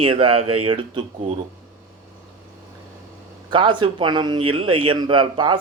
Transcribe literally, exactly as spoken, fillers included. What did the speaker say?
இனியதாக எடுத்து கூறும். காசு பணம் இல்லை என்றால் பாச.